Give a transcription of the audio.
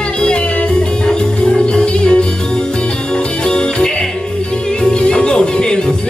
Yeah. I'm going to Kansas City.